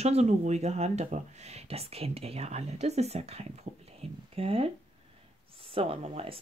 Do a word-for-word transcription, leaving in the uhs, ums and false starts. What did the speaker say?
Schon so eine ruhige Hand, aber das kennt ihr ja alle. Das ist ja kein Problem, gell? So, dann machen wir erst.